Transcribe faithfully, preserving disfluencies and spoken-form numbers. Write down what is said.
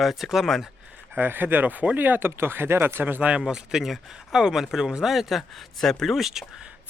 Цикламен хедерофолія, тобто хедера — це ми знаємо з латині, а ви мене по-любому знаєте, це плющ.